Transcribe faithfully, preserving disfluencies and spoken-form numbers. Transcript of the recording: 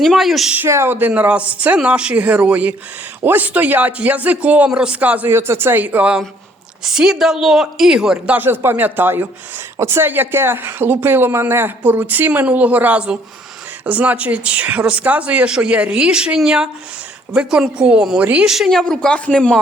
Знімаю ще один раз. Це наші герої. Ось стоять, язиком розказую, це цей а, Сідало Ігор, навіть пам'ятаю. Оце, яке лупило мене по руці минулого разу. Значить, розказує, що є рішення виконкому. Рішення в руках немає.